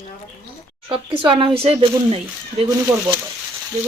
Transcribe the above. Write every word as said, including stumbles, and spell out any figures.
সব কিছু আনা হয়েছে, বেগুন নাই, বেগুনই করবো আবার। বেগুন।